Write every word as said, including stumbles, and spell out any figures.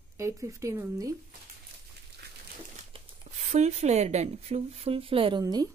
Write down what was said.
Eight fifteen ఉంది. Full flared అండి, full full flare ఉంది.